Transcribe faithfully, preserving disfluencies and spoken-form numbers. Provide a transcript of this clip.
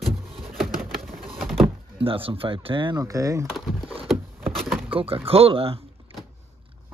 That's some five ten, okay. Coca-Cola.